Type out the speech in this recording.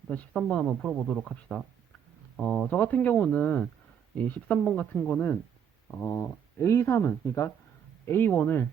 일단 13번 한번 풀어보도록 합시다. 저 같은 경우는 이 13번 같은 거는 A3은 그러니까 A1을